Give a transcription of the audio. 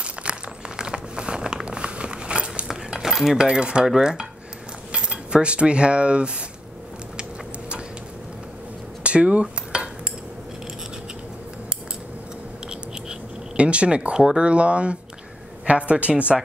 In your bag of hardware, first we have 2 1.25 inch long 1/2 13